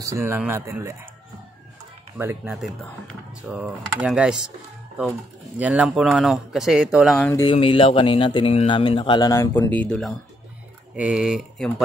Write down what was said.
Ayusin lang natin ulit. Balik natin to. So, yan guys. To, yan lang po ng ano. Kasi ito lang ang di umilaw kanina. Tiningnan namin. Akala namin pundido lang. Eh, yung